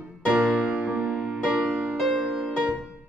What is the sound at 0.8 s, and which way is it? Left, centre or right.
Music, right.